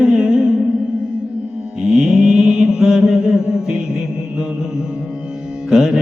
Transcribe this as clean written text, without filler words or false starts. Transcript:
ഈ നരകത്തിൽ നിന്നും.